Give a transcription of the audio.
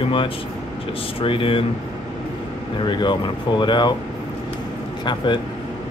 Much, just straight in. There we go. I'm gonna pull it out, cap it.